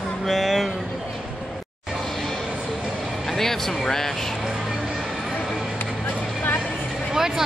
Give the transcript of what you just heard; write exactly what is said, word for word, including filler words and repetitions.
I think I have some rash. Or it's on.